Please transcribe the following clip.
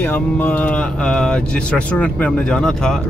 हम जिस रेस्टोरेंट में हमने जाना था।